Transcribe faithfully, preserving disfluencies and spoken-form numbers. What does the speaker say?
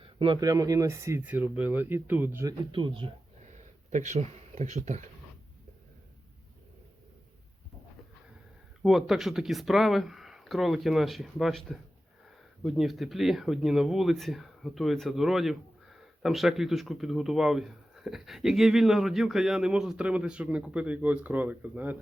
Вона прямо і на сітці робила, і тут же, і тут же. Так що, так що так. От, так що такі справи. Кролики наші, бачите, одні в теплі, одні на вулиці, готуються до родів. Там ще кліточку підготував. Як є вільна роділка, я не можу стриматись, щоб не купити якогось кролика, знаєте.